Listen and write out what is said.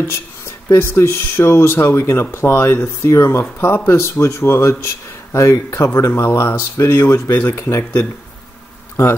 Which basically shows how we can apply the theorem of Pappus, which I covered in my last video, which basically connected